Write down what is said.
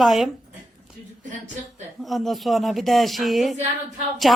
Düdükten çıktı. Ondan sonra bir de şeyi Kız yarın tavuk.